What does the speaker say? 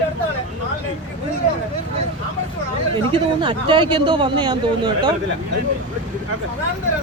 എനിക്ക് തോന്നുന്നു അറ്റാക്ക് എന്തോ വന്നയാന്ന് തോന്നുന്നു കേട്ടോ.